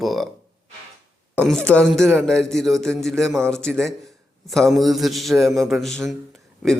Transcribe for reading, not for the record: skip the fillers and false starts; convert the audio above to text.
പോകാം. സംസ്ഥാനത്ത് 2025-ലെ മാർച്ചിലെ സാമൂഹ്യ ക്ഷേമ പെൻഷൻ.